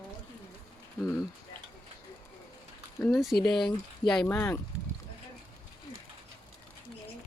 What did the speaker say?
มันนั่นสีแดงใหญ่มาก